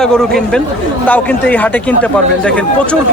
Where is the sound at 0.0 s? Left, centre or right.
Centre.